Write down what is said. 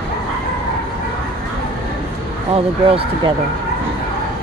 All the girls together.